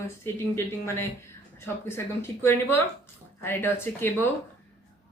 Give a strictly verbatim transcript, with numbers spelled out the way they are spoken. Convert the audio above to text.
Setting টেটিং মানে সব কিছু একদম ঠিক করে নিব। আর এটা হচ্ছে কেবল।